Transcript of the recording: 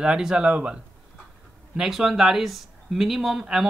That is allowable. Next one, that is minimum amount.